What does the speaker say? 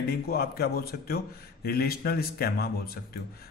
को आप क्या बोल सकते हो, रिलेशनल स्कैमा बोल सकते हो।